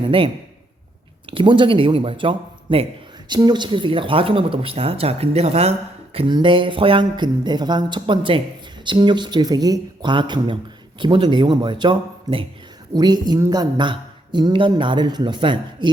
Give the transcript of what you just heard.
있는데 기본적인 내용이 뭐였죠? 네. 16, 17세기 과학혁명부터 봅시다. 자, 근대사상, 근대 서양 근대사상 첫 번째 16, 17세기 과학혁명. 기본적 내용은 뭐였죠? 네. 우리 인간 나를 둘러싼 이